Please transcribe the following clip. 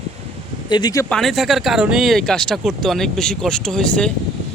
এদিকে পানি থাকার কারণেই এই কাজটা করতে অনেক বেশি কষ্ট হয়েছে।